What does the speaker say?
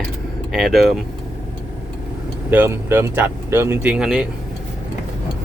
แอร์เดิม เดิมเดิมจัดเดิมจริงๆคันนี้